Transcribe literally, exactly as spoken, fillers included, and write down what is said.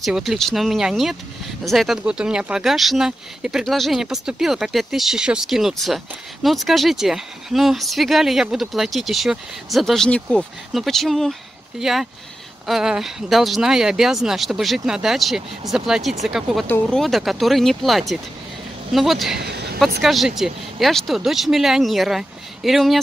Вот лично у меня нет. За этот год у меня погашено. И предложение поступило по пять тысяч еще скинуться. Ну вот скажите, ну сфига ли я буду платить еще за должников? Ну почему я э, должна и обязана, чтобы жить на даче, заплатить за какого-то урода, который не платит? Ну вот подскажите, я что, дочь миллионера? Или у меня